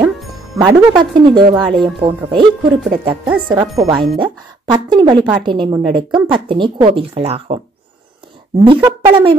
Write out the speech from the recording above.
மடுவ பத்தினி தேவாலயம் போன்றவை குறிப்பிடத்தக்க சிறப்பு வாய்ந்த பத்தினி வழிபாட்டினை முன்னெடுக்கும் பத்தினி கோவில்களாகும். மிக பழமை